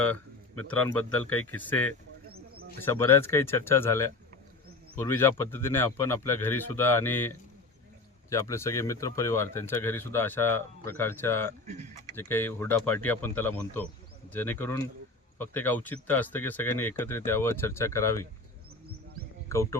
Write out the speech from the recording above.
मित्रांबद्दल काही किस्से, अशा बऱ्याच काही चर्चा झाल्या. पूर्वी ज्या पद्धतीने आपण आपल्या घरीसुद्धा आणि जे आपले सगळे मित्रपरिवार त्यांच्या घरीसुद्धा अशा प्रकारच्या जे काही हुरडा पार्टी आपण त्याला म्हणतो, जेणेकरून फक्त एक औचित्य असतं की सगळ्यांनी एकत्रित यावं, चर्चा करावी, कौटुंबिक.